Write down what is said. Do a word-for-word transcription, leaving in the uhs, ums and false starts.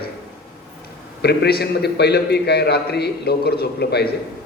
प्रिपरेशनमध्ये पहिलं पीक आहे, रात्री लवकर झोपलं पाहिजे.